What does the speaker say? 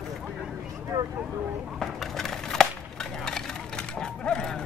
Spiritual.